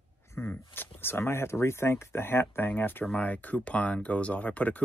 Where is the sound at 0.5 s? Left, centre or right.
Left.